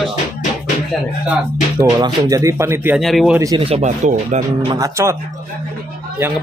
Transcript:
Tuh, langsung jadi panitianya riweuh di sini sobat tuh dan Mang Acot yang.